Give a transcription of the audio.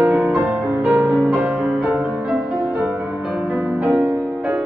(no speech)